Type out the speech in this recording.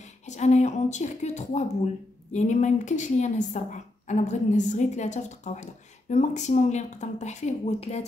حيت انايا on tire que 3 boules، يعني ما يمكنش ليا نهز 4، أنا بغيت نهز غير 3 في دقه واحدة. Le maximum اللي نقدر نطيح فيه هو 3.